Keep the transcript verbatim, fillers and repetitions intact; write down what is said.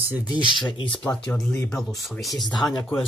Se više isplati od Libelusovih izdanja koje.